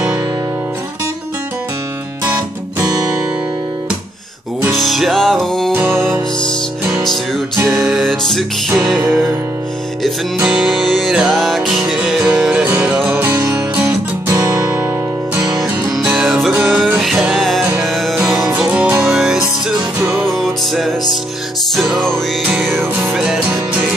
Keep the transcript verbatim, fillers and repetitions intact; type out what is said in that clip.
Wish I was too dead to care, if indeed I cared at all. Never had a voice to protest, so you fed me.